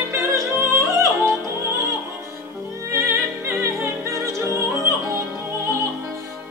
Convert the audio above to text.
Per gioco, per gioco.